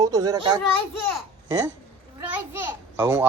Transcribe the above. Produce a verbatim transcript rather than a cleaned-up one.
તો જરા કાક. રોજે. હે? રોજે. હવે હું.